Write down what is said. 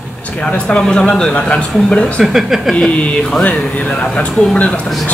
Es que ahora estábamos hablando de la Transcumbres y, joder, y de la Transcumbres, las.